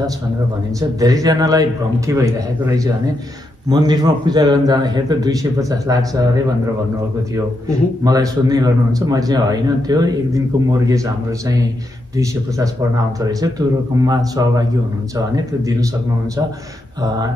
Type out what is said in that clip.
भनेर भनिन्छ। धेरैजनालाई भ्रम के भइरहेको रहेछ भने मन्दिरमा पूजा गर्न जाँदाखेरि त 250 लाग्छ अरे भनेर भन्नुभएको थियो। मलाई सोध्ने गर्नुहुन्छ, मैले चाहिँ होइन, त्यो एक दिनको मोर्गेज हाम्रो चाहिँ 250 पर्न आउँदो रहेछ, त्यो रकममा सहभागी हुनुहुन्छ भने त्यो दिनु सक्नुहुन्छ।